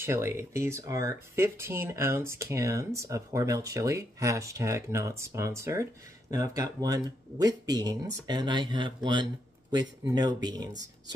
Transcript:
Chili. These are 15-ounce cans of Hormel chili, hashtag not sponsored. Now I've got one with beans and I have one with no beans.